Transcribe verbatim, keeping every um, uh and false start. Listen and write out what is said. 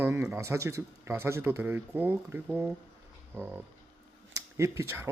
라사지, 라사지도 들어있고, 그리고 어, 잎이 잘.